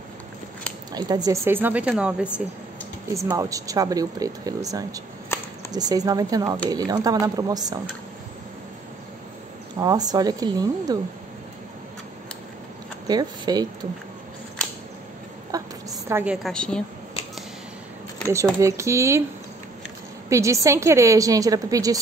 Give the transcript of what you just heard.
Aí tá R$16,99 esse esmalte. Deixa eu abrir o preto reluzente. R$16,99. Ele não tava na promoção. Nossa, olha que lindo. Perfeito. Ah, estraguei a caixinha. Deixa eu ver aqui. Pedi sem querer, gente. Era pra pedir